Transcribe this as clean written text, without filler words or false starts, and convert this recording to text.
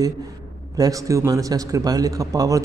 X cube minus x square बाहर लिखा, power.